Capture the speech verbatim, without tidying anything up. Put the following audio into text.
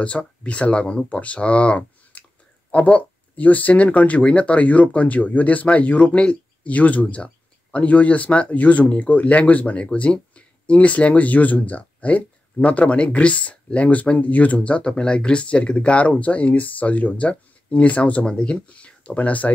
छ, भिसा लगाउनु पर्छ। अब यो सेन्जेन कन्ट्री होइन तर युरोप कन्ट्री हो। यो देशमा युरोप नै युज हुन्छ। अनि यो देशमा युज हुनेको ल्याङ्ग्वेज भनेको चाहिँ English language use हुन्छ है, नत्र भने ग्रिस ल्याङ्ग्वेज पनि युज हुन्छ। तपाईँलाई ग्रिस चाहिँ अलिकति गाह्रो हुन्छ, इङ्ग्लिस सजिलो हुन्छ। इङ्ग्लिस आउँछ भनेदेखि तपाईँलाई सायद।